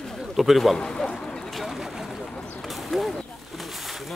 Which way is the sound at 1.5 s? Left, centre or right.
Centre.